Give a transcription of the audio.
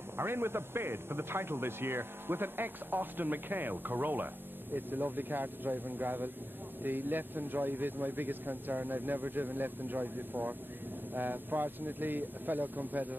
Are in with a bid for the title this year with an ex-Austin McHale Corolla. It's a lovely car to drive on gravel. The left-hand drive is my biggest concern. I've never driven left-hand drive before. Fortunately, a fellow competitor